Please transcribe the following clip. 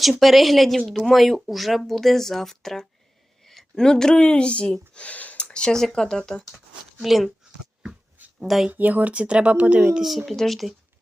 Переглядів, думаю, уже буде завтра. Ну, друзі, зараз яка дата? Блін. Дай, Єгорці, треба подивитися, підожди.